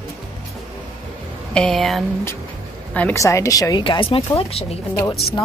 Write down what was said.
And I'm excited to show you guys my collection, even though it's